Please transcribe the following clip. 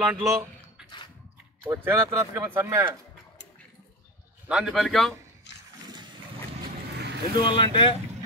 ప్లాంట్లో ఒక చరిత్రాత్మక సమ్మె నాంది పలికాం. ఎందువల్లంటే